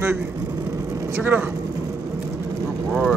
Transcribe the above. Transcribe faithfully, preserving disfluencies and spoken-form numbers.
Navy. Check it out. Good boy.